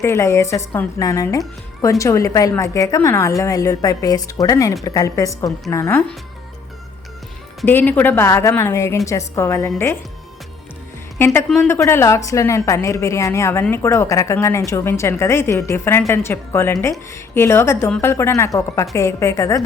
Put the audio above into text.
ఇలా వేసేసుకుంటున్నానండి. కొంచెం ఉల్లిపాయలు మగ్గాక మనం అల్లం వెల్లుల్లిపాయ పేస్ట్ కూడా నేను ఇప్పుడు కలిపేసుకుంటున్నాను. దీన్ని కూడా బాగా మనం వేగించేసుకోవాలండి. ఇంతకుముందు కూడా లాగ్స్లో నేను పన్నీర్ బిర్యానీ అవన్నీ కూడా ఒక రకంగా నేను చూపించాను కదా, ఇది డిఫరెంట్ అని చెప్పుకోవాలండి. ఈలోగా దుంపలు కూడా నాకు ఒక పక్క ఏగిపోయాయి కదా.